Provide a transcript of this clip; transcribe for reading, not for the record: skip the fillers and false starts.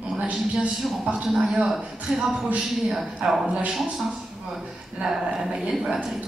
On agit bien sûr en partenariat très rapproché, alors on a de la chance, hein, sur la Mayenne, voilà, territoire.